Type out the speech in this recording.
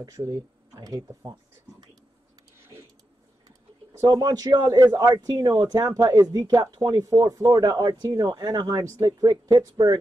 Actually, I hate the font. So Montreal is Artino, Tampa is Decap 24, Florida, Artino, Anaheim, Slick Rick, Pittsburgh,